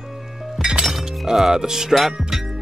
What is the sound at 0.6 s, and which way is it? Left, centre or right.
Music, centre.